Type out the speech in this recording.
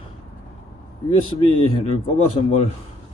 USB를 꼽아서 뭘.